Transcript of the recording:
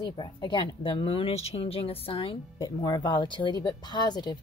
Libra. Again, the moon is changing a sign, bit more volatility, but positive.